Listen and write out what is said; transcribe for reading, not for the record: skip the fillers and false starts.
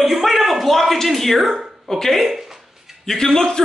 You might have a blockage in here, okay? You can look through.